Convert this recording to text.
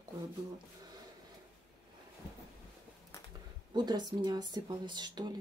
Такое было. Пудра с меня осыпалась, что ли?